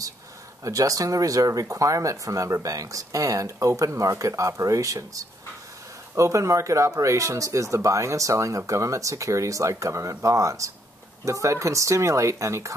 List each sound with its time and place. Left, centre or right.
0.7 s speech: right